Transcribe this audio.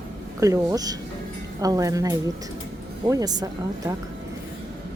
Кльош, але не від пояса, а так.